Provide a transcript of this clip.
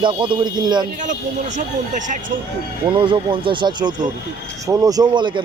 এটা কত করে কিনলেন? গেল 1550, 60, 70। 1550, 60, 70, 1600 বলে কেন?